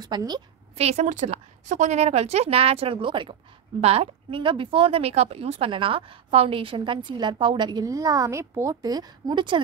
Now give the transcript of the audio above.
பண்ணி ஃபேஸை முடிச்சிடலாம். ஸோ கொஞ்சம் நேரம் கழிச்சு நேச்சுரல் க்ளோ கிடைக்கும். பட் நீங்கள் before the makeup use பண்ணனா foundation, concealer, powder எல்லாமே போட்டு முடிச்சதுக்கு.